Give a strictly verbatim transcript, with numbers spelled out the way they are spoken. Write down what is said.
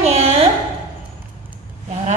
Yang